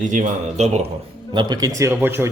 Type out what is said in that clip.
Лідія Івановна, доброго. Наприкінці робочого